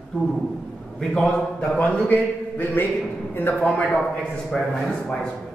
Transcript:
2 root, because the conjugate will make it in the format of x square minus y square.